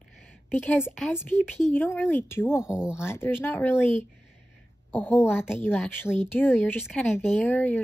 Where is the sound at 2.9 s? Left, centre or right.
Centre.